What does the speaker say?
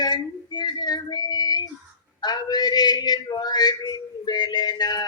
அஞ்சிடுவேன். அவரே என் வாழ்வின் பெலனாய்.